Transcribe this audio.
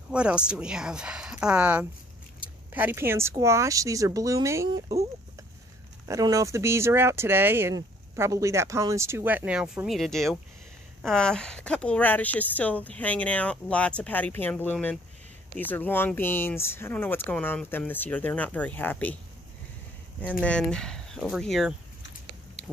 What else do we have? Pattypan squash. These are blooming. Ooh, I don't know if the bees are out today, and probably that pollen's too wet now for me to do. A couple radishes still hanging out. Lots of pattypan blooming. These are long beans. I don't know what's going on with them this year. They're not very happy. And then over here,